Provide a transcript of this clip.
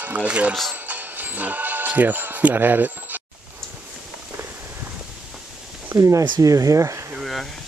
Might as well just, you know. Yeah, not had it. Pretty nice view here. Here we are.